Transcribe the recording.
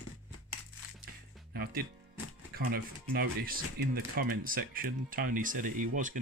Now I did kind of notice in the comment section, Tony said he was going